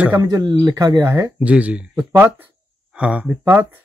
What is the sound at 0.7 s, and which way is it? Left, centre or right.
Speech, right.